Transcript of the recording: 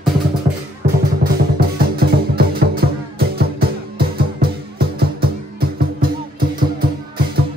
(no speech)